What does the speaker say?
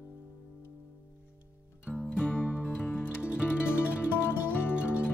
(no speech)